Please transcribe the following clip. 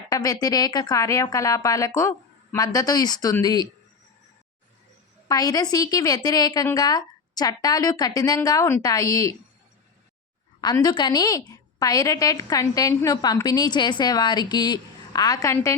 చట్ట వ్యతిరేక కార్యకలాపాలకు మద్దతు ఇస్తుంది. పైరసీకి వ్యతిరేకంగా చట్టాలు కఠినంగా ఉంటాయి. అందుకని పైరటెడ్ కంటెంట్ను పంపిణీ చేసేవారికి, ఆ కంటెంట్.